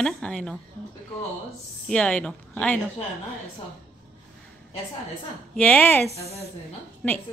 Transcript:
ना, I know. Because Yeah, I know, I know. ऐसा है ना, ऐसा ऐसा ऐसा। Yes. ऐसा ऐसा है ना। नहीं।